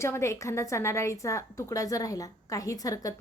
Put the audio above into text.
त्याच्यामध्ये एखादा चणा डाळीचा तुकडा जर राहिला काहीच हरकत.